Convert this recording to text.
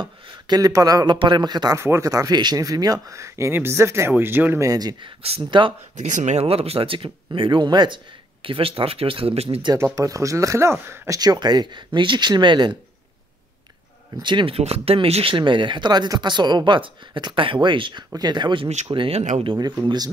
كاين اللي l'appareil ما كتعرف والو، كتعرف فيه 20%. يعني بزاف د الحوايج ديال الميادين. خص انت تجلس معايا الأرض باش نعطيك معلومات كيفاش تعرف كيفاش تخدم، باش ملي هاد l'appareil تخرج للخلا اش تيوقع لك، ما يجيكش الملل، فهمتيني؟ ملي تكون خدام ما يجيكش الملل، حيت راه غادي تلقى صعوبات، تلقى حوايج، ولكن هاد الحوايج ملي تكون هنايا نعاودهم لك ونجلس.